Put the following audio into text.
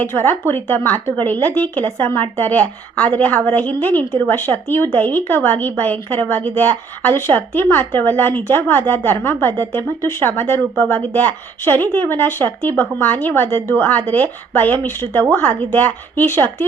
ಜ್ವರಪೂರಿತ ಮಾತುಗಳಿಲ್ಲದೆ ಕೆಲಸ ಮಾಡ್ತಾರೆ. ಆದರೆ ಅವರ ಹಿಂದೆ ನಿಂತಿರುವ ಶಕ್ತಿಯು ದೈವಿಕವಾಗಿ ಭಯಂಕರವಾಗಿದೆ. ಅದು ಶಕ್ತಿ ಮಾತ್ರವಲ್ಲ, ನಿಜವಾದ ಧರ್ಮಬದ್ಧತೆ ಮತ್ತು ಶ್ರಮದ ರೂಪವಾಗಿದೆ. ಶನಿದೇವನ ಶಕ್ತಿ ಬಹುಮಾನ್ಯವಾದದ್ದು, ಆದರೆ ಭಯಮಿಶ್ರಿತವೂ ಆಗಿದೆ. ಈ ಶಕ್ತಿ.